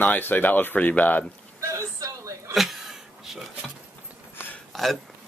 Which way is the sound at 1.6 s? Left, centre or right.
Right.